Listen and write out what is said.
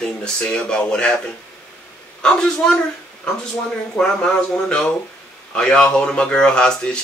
Thing to say about what happened? I'm just wondering. Quiet Minds want to know. Are y'all holding my girl hostage?